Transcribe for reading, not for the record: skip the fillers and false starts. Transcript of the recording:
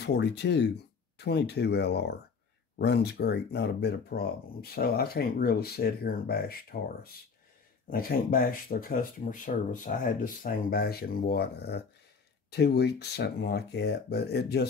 42, 22LR. Runs great, not a bit of problem. So I can't really sit here and bash Tarus. And I can't bash their customer service. I had this thing back in, what, 2 weeks, something like that. But it just